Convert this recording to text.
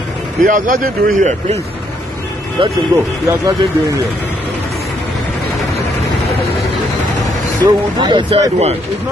He has nothing doing here, please. Let him go. He has nothing doing here. So we'll do the third one.